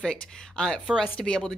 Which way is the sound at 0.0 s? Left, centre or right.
Centre.